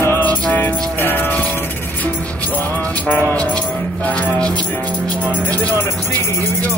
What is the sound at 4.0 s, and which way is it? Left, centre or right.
Music, centre.